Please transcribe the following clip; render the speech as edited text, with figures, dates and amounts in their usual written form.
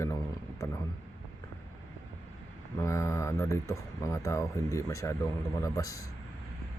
Nung panahon. Mga ano dito, mga tao hindi masyadong lumalabas.